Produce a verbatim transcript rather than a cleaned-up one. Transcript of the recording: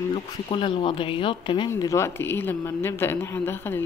لكم في كل الوضعيات. تمام. دلوقتي إيه لما بنبدأ ان إحنا ندخل.